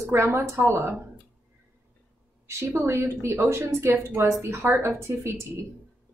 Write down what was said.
Grandma Tala. She believed the ocean's gift was the heart of Te Fiti.